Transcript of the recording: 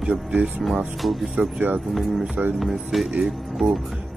जब देश मास्को की सबसे आधुनिक मिसाइल में से एक को।